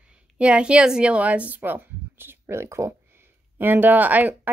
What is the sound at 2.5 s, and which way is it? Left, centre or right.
Speech, right.